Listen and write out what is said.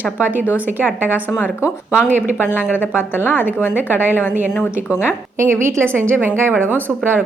சப்பாத்தி தோசைக்கு அட்டகாசமாக இருக்கும். வாங்க எப்படி பண்ணலாங்கிறத பார்த்தலாம். அதுக்கு வந்து கடாயில் வந்து எண்ணெய் ஊற்றிக்கோங்க. எங்கள் வீட்டில் செஞ்ச வெங்காய வடகம் சூப்பராக இருக்கும்.